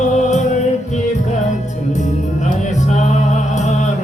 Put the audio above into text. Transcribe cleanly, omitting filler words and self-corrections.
별빛 같은 나의 사랑.